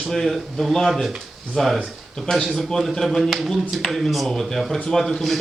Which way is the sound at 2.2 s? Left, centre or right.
Centre.